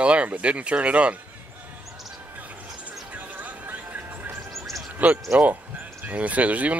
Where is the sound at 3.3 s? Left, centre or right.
Right.